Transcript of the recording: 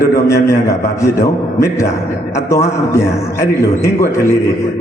တော်တော်များများကဘာဖြစ်တော့မေတ္တာအသွားအပြန်အဲ့ဒီလိုဟင်းခွက်ကလေးတွေ။